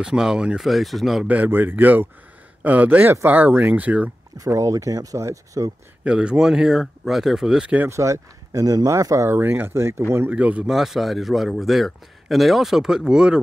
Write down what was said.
A smile on your face is not a bad way to go. They have fire rings here for all the campsites. So yeah, there's one here right there for this campsite. And then my fire ring, I think the one that goes with my side is right over there. And they also put wood